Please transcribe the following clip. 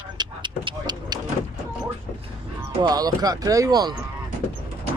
Well, look at that grey one.